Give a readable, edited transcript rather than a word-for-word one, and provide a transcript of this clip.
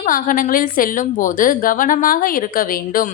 வாகனங்களில் செல்லும் போது கவனமாக இருக்க வேண்டும்.